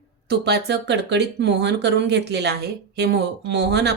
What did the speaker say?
तुपाचं कडकडीत मोहन करून घेतलेलं आहे. हे मोहन.